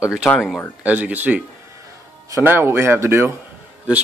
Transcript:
of your timing mark, as you can see. So now what we have to do, this